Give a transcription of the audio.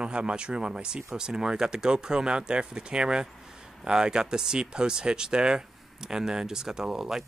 Don't have much room on my seat post anymore. I got the GoPro mount there for the camera. I got the seat post hitch there, and then just got the little light.